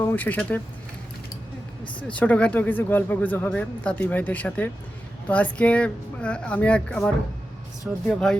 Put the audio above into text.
এবং সেই সাথে ছোটোখাটো কিছু গল্প গুজব হবে তাঁতি ভাইদের সাথে। তো আজকে আমি এক আমার শ্রদ্ধেয় ভাই।